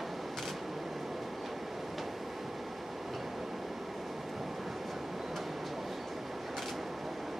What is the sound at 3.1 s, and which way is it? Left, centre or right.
Train, centre.